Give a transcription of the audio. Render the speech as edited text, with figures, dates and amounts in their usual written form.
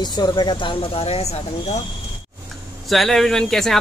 2000 रुपये का तान बता रहे हैं साटन का। So hello everyone, कैसे हैं आप?